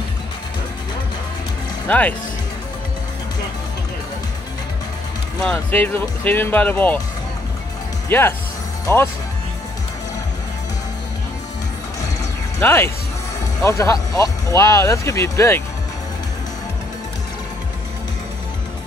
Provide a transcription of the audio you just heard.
Nice. Come on, save him by the balls. Yes. Awesome. Nice. Ultra hot. Oh, wow, that's gonna be big.